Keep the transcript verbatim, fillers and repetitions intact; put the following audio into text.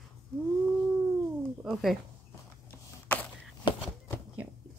Ooh, okay. I can't wait.